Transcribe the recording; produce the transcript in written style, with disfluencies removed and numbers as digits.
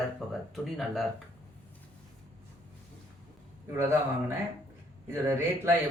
போகாது, துணி நல்லாயிருக்கு. இவ்வளோ தான் வாங்கினேன். இதோட ரேட்லாம்.